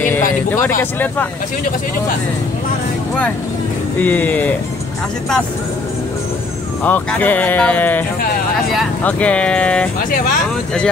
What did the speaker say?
Coba dikasih lihat, Pak. Kasih unjuk, Pak. Wah. Iya. Kasih tas. Oke. Makasih ya. Oke. Makasih ya, Pak. Makasih.